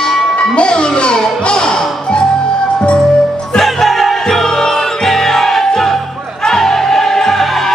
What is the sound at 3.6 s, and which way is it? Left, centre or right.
Music, centre.